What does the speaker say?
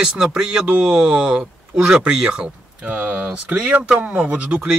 Естественно, приеду, уже приехал с клиентом, вот жду клиента.